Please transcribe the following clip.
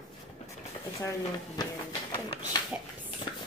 It's already looking weird. They're chips.